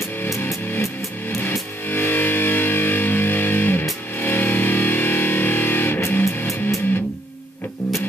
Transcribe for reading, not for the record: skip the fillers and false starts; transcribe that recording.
(no speech)